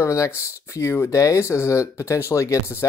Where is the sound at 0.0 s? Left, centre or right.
Left.